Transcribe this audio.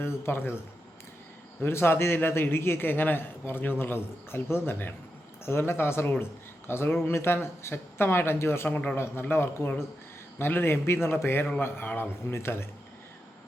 പറഞ്ഞത്. ഒരു സാധ്യതയില്ലാത്ത ഇടുക്കിയൊക്കെ എങ്ങനെ പറഞ്ഞു എന്നുള്ളത് അത്ഭുതം തന്നെയാണ്. അതുപോലെ കാസർഗോഡ് ഉണ്ണിത്താൻ ശക്തമായിട്ട് 5 വർഷം കൊണ്ടവിടെ നല്ല വർക്കുകൾ, നല്ലൊരു MP എന്നുള്ള പേരുള്ള ആളാണ് ഉണ്ണിത്താൻ.